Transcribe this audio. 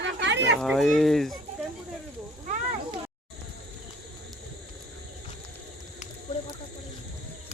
Guys.